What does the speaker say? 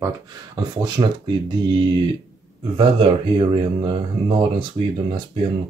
But unfortunately, the weather here in northern Sweden has been